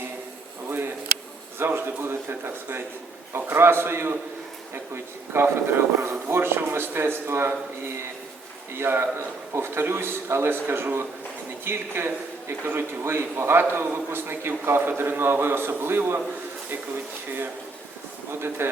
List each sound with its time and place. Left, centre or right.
1.5 s a man's voice: right
5.3 s a man's voice: right
18.3 s a man's voice: right